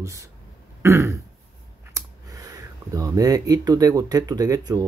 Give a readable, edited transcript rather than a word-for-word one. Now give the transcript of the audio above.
그 다음에 it도 되고 that도 되겠죠.